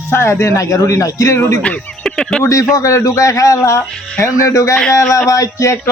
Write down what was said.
ছায়া দিয়ে নাই রুটি নাই, কিরে রুটি কই? রুটি পকেটে ঢুকায় খায়ালা, হেমনে ঢুকায় খায়ালা ভাই, কি একটা।